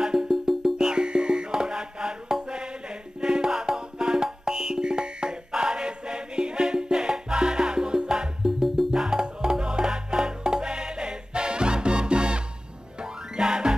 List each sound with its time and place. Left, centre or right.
0.3 s music: centre
0.7 s music: right
8.5 s music: centre
8.9 s music: right